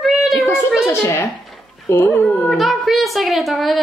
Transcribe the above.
E qua su cosa c'è? Oh. No, qui è segreto.